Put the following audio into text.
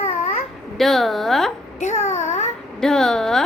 ड. ढ. ढ.